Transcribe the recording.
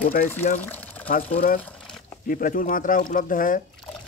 Potassium, phosphorus की प्रचुर मात्रा उपलब्ध है।